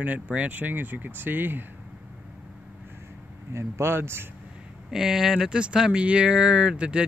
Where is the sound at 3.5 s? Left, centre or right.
Right.